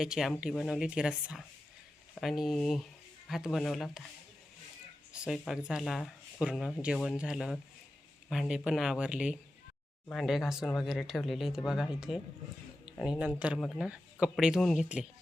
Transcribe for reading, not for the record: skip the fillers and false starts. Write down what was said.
त्याची आमटी बनवली ती रस्सा आणि भात बनवला होता. स्वयंपाक झाला पूर्ण, जेवण झालं, भांडे पण आवरले, भांडे घासून वगैरे ठेवलेले ते बघा इथे. आणि नंतर मग ना कपडे धुवून घेतले.